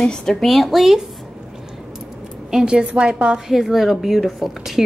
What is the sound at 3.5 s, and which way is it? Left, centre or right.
A woman's voice, centre.